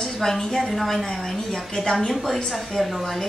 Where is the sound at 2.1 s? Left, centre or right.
Centre.